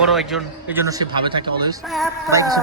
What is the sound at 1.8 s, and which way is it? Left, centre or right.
Speech, centre.